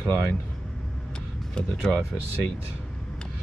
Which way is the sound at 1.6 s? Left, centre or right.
Centre.